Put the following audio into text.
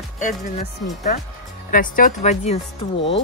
Эдвина Смита. Растет в один ствол.